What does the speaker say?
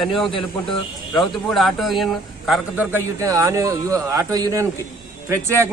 ధన్యవాదాలు తెలుపుకుంటూ Rowthulapudi auto union, Kanakadurga auto యూనియన్కి ప్రత్యేకంగా.